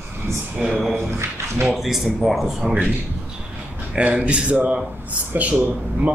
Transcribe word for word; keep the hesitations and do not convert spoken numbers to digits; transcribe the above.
This uh, northeastern part of Hungary. And this is a special.